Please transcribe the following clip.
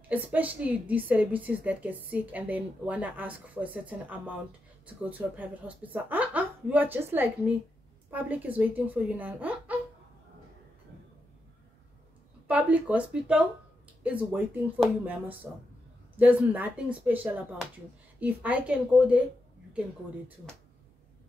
Especially these celebrities that get sick and then want to ask for a certain amount to go to a private hospital. You are just like me. Public is waiting for you now. Public hospital is waiting for you, mama. So there's nothing special about you. If I can go there, you can go there too.